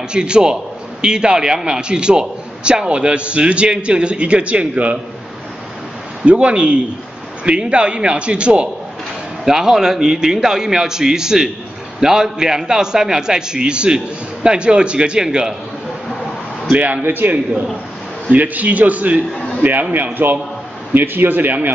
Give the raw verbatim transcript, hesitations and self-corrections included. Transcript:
去做，一到两秒去做，像我的时间间隔就是一个间隔。如果你零到一秒去做，然后呢，你零到一秒取一次，然后两到三秒再取一次，那你就有几个间隔？两个间隔，你的 T 就是两秒钟，你的 T 就是两秒。